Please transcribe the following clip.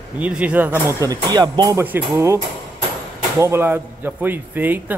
Menino, a gente já tá montando aqui, a bomba chegou. A bomba lá já foi feita.